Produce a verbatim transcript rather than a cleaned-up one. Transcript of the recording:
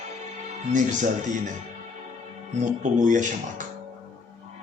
Ne güzeldi yine mutluluğu yaşamak.